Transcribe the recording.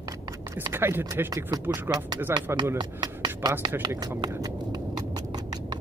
Ist keine Technik für Bushcraft, ist einfach nur eine Spaßtechnik von mir.